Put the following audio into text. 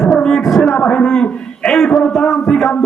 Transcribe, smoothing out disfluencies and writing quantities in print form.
শ্রমিক সেনাবাহিনী এই গণতান্ত্রিক আন্দোলন।